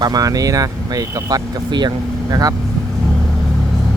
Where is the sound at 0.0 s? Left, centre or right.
Right.